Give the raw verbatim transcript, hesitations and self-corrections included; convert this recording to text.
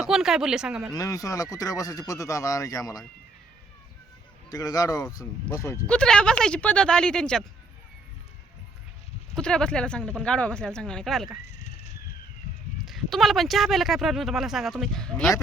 कोण काय बोलले सांगा मला. नवीन सुनाला कुत्र्या बसायची पद्धत आता आणायची आम्हाला, तिकडे गाडवा बसवायची. कुत्र्या बसायची पद्धत आली त्यांच्यात. कुत्र्या बसल्याला चांगलं, पण गाडवा बसल्याला चांगलं नाही, कळालं का तुम्हाला? पण चहा प्यायला काय प्रॉब्लेम होता मला सांगा तुम्ही. नाही.